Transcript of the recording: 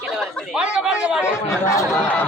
வாழ்க வாழ்க வாழ்க.